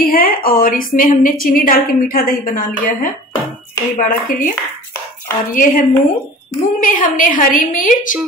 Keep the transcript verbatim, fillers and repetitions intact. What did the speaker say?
है और इसमें हमने चीनी डाल के मीठा दही बना लिया है दही बड़ा के लिए। और ये है मूंग। मूंग में हमने हरी मिर्च।